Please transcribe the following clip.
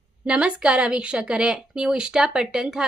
ನಮಸ್ಕಾರ ವೀಕ್ಷಕರೇ, ನೀವು ಇಷ್ಟಪಟ್ಟಂತಹ.